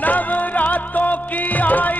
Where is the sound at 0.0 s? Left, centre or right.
Left.